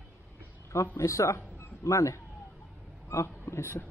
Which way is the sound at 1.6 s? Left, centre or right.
Left.